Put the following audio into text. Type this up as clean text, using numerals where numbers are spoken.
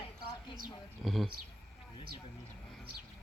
อือฮึ